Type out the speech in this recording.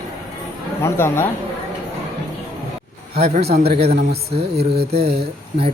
మండుతుందా? Hi friends, అందరికైతే నమస్తే. ఈరోజు అయితే నైట్.